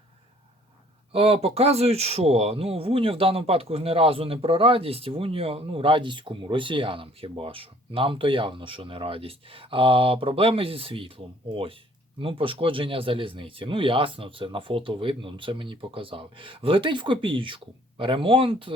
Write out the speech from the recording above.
Показують, що, ну, Вуньо в даному випадку ні разу не про радість, Вуньо, ну, радість кому? Росіянам хіба що. Нам то явно, що не радість. А проблеми зі світлом, ось. Ну, пошкодження залізниці. Ну, ясно, це на фото видно, ну, це мені показали. Влетить в копієчку. Ремонт.